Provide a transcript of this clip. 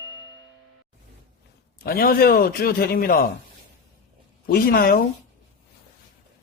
안녕하세요, 주 대리입니다. 보이시나요?